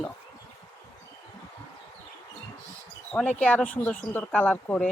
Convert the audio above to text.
অনেকে আরও সুন্দর সুন্দর কালার করে।